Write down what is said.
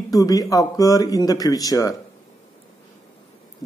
To be occur in the future.